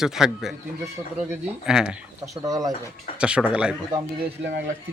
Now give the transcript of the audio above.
থাকবে। 317 কেজি। হ্যাঁ। 400 টাকা লাইভ। 400 টাকা লাইভ। দাম দিয়ে দিয়েছিলাম 1 লাখ।